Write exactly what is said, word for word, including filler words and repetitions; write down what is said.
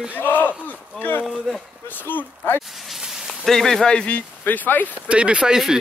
Oh, kut. Mijn schoen. T B vijf. B vijf? T B vijf.